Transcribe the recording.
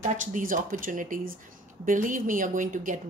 Touch these opportunities. Believe me, you're going to get